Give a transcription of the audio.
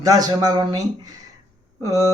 వృద్ధాశ్రమాలు ఉన్నాయి.